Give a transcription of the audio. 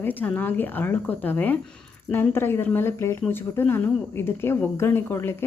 ಚೆನ್ನಾಗಿ ಅರಳ್ಕೋತವೆ. ನಂತರ ಇದರ ಮೇಲೆ ಪ್ಲೇಟ್ ಮುಚ್ಚಿಬಿಟ್ಟು ನಾನು ಇದಕ್ಕೆ ಒಗ್ಗರಣೆ ಕೊಡಲಿಕ್ಕೆ.